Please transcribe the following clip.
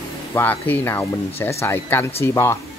và khi nào mình sẽ xài canxi bo.